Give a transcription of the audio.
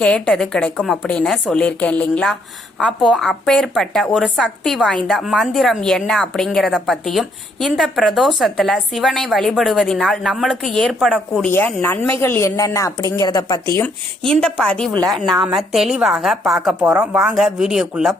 கேட்டது கிடைக்கும் அப்படின்னு சொல்லியிருக்கேன் இல்லைங்களா? அப்போ அப்பேற்பட்ட ஒரு சக்தி வாய்ந்த மந்திரம் என்ன அப்படிங்கிறத பத்தியும், இந்த பிரதோஷத்துல சிவனை வழிபடுவதினால் நம்மளுக்கு ஏற்படக்கூடிய நன்மைகள் என்னென்ன அப்படிங்கிறத பத்தியும் இந்த பதிவுல நாம தெளிவாக பார்க்க போறோம். வாங்க வீடியோக்குள்ள.